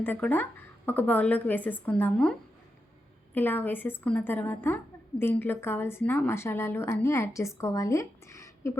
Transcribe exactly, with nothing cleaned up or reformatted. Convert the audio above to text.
అంతా కూడా ఒక బౌల్లోకి వేసేసుకుందాము. ఇలా వేసేసుకున్న తర్వాత దీంట్లో కావాల్సిన మసాలాలు అన్నీ యాడ్ చేసుకోవాలి. ఇప్పుడు.